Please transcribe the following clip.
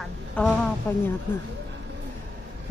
А, понятно.